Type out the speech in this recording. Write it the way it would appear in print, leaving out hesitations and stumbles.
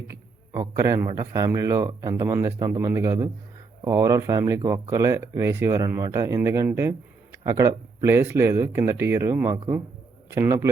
ఒక్కరే అనమాట. ఫ్యామిలీలో ఎంతమంది వస్తే అంతమంది కాదు, ఓవరాల్ ఫ్యామిలీకి ఒక్కరే వేసేవారు అనమాట. ఎందుకంటే అక్కడ ప్లేస్ లేదు, కింద టియర్ మాకు చిన్న ప్లేస్.